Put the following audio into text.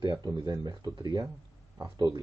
Από το 0 μέχρι το 3, αυτό.